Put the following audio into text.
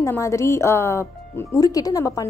இந்த மாதிரி உருக்கிட்டு நம்ம பண்ண.